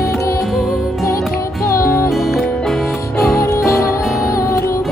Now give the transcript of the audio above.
고백할 거야. 하루하루.